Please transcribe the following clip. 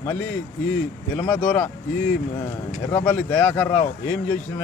మళ్ళీ ఈ ఎలమదొర ఈ ఎర్రబెల్లి దయాకర్ రావు ఏం చేసిన?